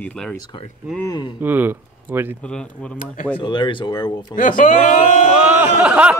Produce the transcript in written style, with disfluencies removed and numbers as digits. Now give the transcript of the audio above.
Larry's card. Ooh. What am I? So Larry's a werewolf. Unless